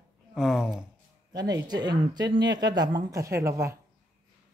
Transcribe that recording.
Ka nei chu eng chen nge ka dam ang ka hre lova.